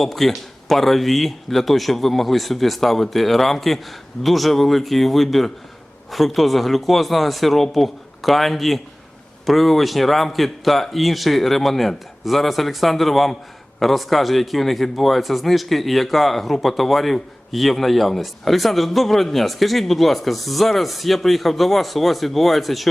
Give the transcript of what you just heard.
Коробки парові, для того, щоб ви могли сюди ставити рамки. Дуже великий вибір фруктозо-глюкозного сиропу, канді, прививочні рамки та інший реманент. Зараз Олександр вам розкаже, які у них відбуваються знижки і яка група товарів є в наявності. Олександр, доброго дня. Скажіть, будь ласка, зараз я приїхав до вас, у вас відбувається